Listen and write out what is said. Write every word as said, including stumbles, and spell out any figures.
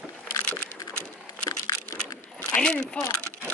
I didn't fall.